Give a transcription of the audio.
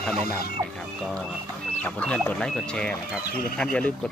คำแนะนำนะครับ ก็ฝากเพื่อนๆกดไลค์กดแชร์นะครับที่สำคัญอย่าลืมกด